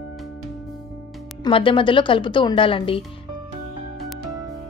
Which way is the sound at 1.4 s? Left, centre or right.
Left.